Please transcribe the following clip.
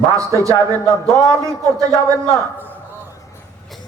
বাঁচতে চাইবেন না, দলই করতে যাবেন না।